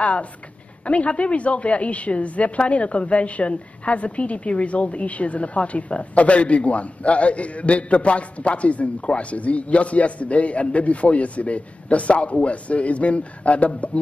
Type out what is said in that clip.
Ask. I mean, have they resolved their issues? They're planning a convention. Has the PDP resolved the issues in the party first? A very big one. The party is in crisis. Just yesterday and the day before yesterday, the Southwest, it's been the